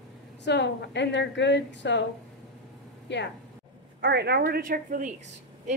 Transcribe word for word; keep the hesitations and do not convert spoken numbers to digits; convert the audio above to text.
So, and they're good, so yeah. Alright, now we're gonna check for leaks.